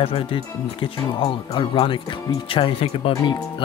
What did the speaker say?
I didn't get you all ironically try to think about me.